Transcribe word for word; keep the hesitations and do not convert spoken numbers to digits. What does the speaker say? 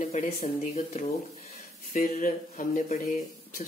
पढ़े संधिगत रोग, फिर हमने पढ़े।